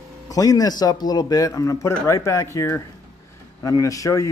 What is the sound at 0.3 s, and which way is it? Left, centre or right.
Speech, left.